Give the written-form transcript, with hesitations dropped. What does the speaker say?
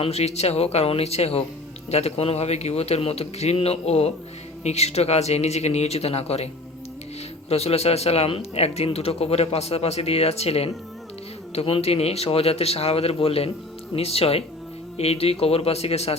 মানুষ ইচ্ছা হোক আর অনিচ্ছায় হোক, যাতে কোনোভাবে গীবতের মতো ঘৃণ্য ও নিকৃষ্ট কাজে নিজেকে নিয়োজিত না করে। রাসূলুল্লাহ সাল্লাল্লাহু আলাইহি সাল্লাম একদিন দুটো কবরের পাশাপাশি দিয়ে যাচ্ছিলেন। তখন তিনি সহযাত্রী সাহাবাদের বললেন, নিশ্চয় এই দুই কবরবাসীকে শাস্তি।